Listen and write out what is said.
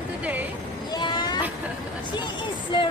Today? Yeah, she is.